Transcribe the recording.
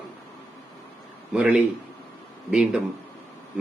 മുരളി വീണ്ടും.